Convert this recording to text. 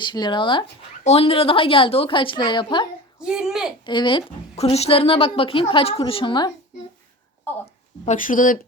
Liralar. 10 lira daha geldi. O kaç lira yapar? 20. Evet. Kuruşlarına bak bakayım, kaç kuruşun var? Bak şurada da.